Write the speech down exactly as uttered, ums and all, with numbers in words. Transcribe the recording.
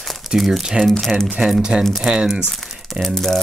Do your ten, ten, ten, ten, tens, and uh,